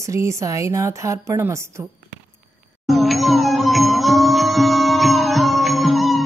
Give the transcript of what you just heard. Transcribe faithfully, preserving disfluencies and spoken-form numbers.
Shri సాయినాథార్పణమస్తు.